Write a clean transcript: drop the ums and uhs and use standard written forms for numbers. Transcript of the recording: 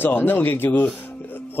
そう。でも結局、